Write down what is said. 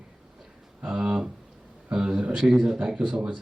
Srini sir, thank you so much.